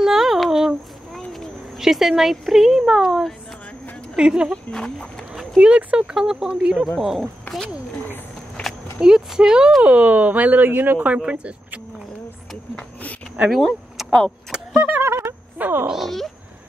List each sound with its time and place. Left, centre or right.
0.0 s a sound: centre
1.8 s speech: centre
4.6 s speech: centre
5.6 s speech: right; by 7.2 s centre
9.0 s speech: centre
9.8 s speech: right
11.2 s speech: right
12.7 s a sound: left
13.5 s speech: centre
14.5 s keys jangling: centre
15.0 s a sound: right
15.6 s a sound: right